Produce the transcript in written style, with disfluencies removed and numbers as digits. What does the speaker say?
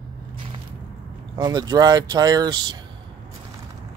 On the drive tires.